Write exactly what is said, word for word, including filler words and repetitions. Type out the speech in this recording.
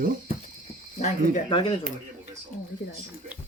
난 그게 날개는 저기. 어, 이게 날개.